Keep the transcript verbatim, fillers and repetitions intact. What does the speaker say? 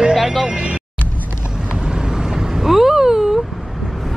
Gotta go. Ooh.